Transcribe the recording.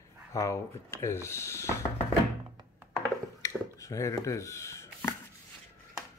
How it is. So here it is.